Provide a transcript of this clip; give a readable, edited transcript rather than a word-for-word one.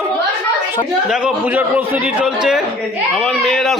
দেখো পুজোর প্রস্তুতি চলছে, আমার মেয়েরা।